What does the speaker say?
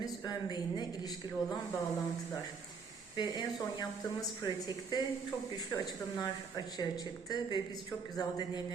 Ön beyinle ilişkili olan bağlantılar. Ve en son yaptığımız pratikte çok güçlü açılımlar açığa çıktı ve biz çok güzel deneyimler.